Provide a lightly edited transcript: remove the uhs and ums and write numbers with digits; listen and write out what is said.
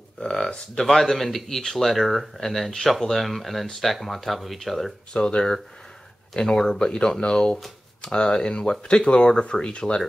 Divide them into each letter and then shuffle them and then stack them on top of each other. So they're in order, but you don't know in what particular order for each letter.